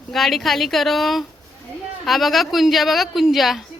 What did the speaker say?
गाडी खाली करो. हा बघा कुंजा, बघा कुंजा.